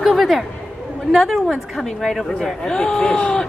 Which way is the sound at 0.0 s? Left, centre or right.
Centre.